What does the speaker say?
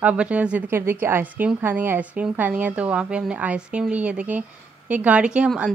अब बच्चों ने ज़िद कर दी कि आइसक्रीम खानी है, आइसक्रीम खानी है, तो वहाँ पे हमने आइसक्रीम ली है। देखें ये गाड़ी के हम।